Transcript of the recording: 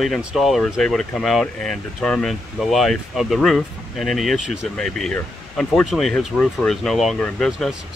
Lead installer is able to come out and determine the life of the roof and any issues that may be here. Unfortunately, his roofer is no longer in business.